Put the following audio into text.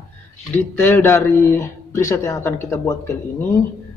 Detail dari preset yang akan kita buat kali ini.